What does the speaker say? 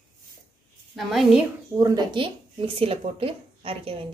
நம்ம இனி உருண்டைக்கு மிக்சியில் போட்டு அரைக்க வேண்டிய.